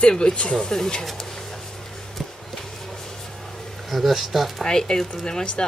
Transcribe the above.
全部消される。あだした。はい、ありがとうございました。